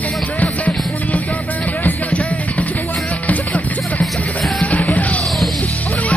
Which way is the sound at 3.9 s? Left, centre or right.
Centre.